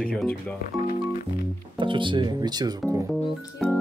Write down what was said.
귀여운 집이다. 딱 좋지. 위치도 좋고. 귀여워.